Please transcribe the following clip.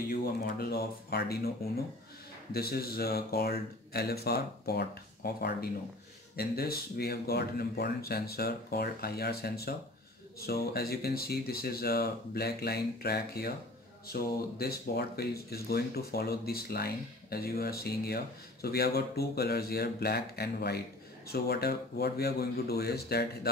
You a model of Arduino Uno. This is called LFR bot of Arduino. In this we have got an important sensor called IR sensor. So as you can see, this is a black line track here. So this bot is going to follow this line as you are seeing here. So we have got two colors here, black and white. So what we are going to do is that the